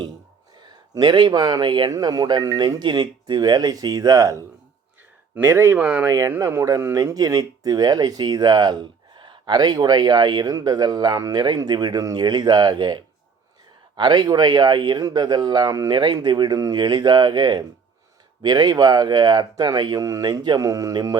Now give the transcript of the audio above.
நிறைவான எண்ணமுடன் நெஞ்சினித்து வேலை செய்தால், நிறைவான எண்ணமுடன் நெஞ்சினித்து வேலை செய்தால் அரைகுறையாயிருந்ததெல்லாம் நிறைந்துவிடும் எளிதாக. அரைகுறையாயிருந்ததெல்லாம் நிறைந்துவிடும் எளிதாக. விரைவாக அத்தனையும் நெஞ்சமும் நிம்ம.